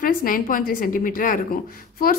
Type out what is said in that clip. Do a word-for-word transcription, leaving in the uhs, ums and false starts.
Nine point three சென்டிமீட்டராக இருக்கும். Four.